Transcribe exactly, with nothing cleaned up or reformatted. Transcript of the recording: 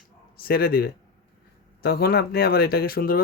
ছেড়ে দিবে। তখন আপনি আবার এটাকে সুন্দরভাবে।